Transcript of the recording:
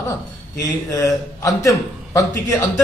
ना कि अंतिम पंक्ति के अंतिम।